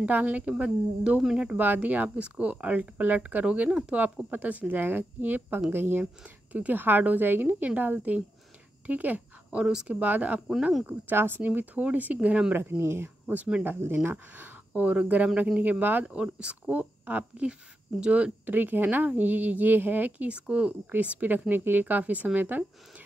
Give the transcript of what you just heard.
डालने के बाद 2 मिनट बाद ही आप इसको अल्ट पलट करोगे ना तो आपको पता चल जाएगा कि ये पक गई है, क्योंकि हार्ड हो जाएगी ना ये डालते ही, ठीक है। और उसके बाद आपको ना चाशनी भी थोड़ी सी गर्म रखनी है, उसमें डाल देना। और गर्म रखने के बाद और इसको आपकी जो ट्रिक है ना ये है कि इसको क्रिस्पी रखने के लिए काफ़ी समय तक।